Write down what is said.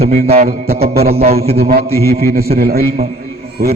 തമിഴ്നാട്. തഖബ്ബലല്ലാഹു ഖിദ്മാതിഹി ഫീ നശ്റിൽ ഇൽമ.